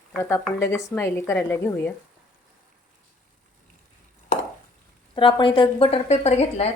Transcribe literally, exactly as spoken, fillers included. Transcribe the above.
तर आता आपण लगेच स्माइली करायला घेऊया. तर आपण इथं बटर पेपर घेतला आहे.